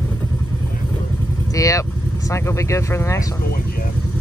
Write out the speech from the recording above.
Yep, it's not gonna be good for the next one. Going, Jeff.